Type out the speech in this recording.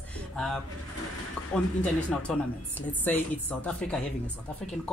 On international tournaments. Let's say it's South Africa having a South African coach.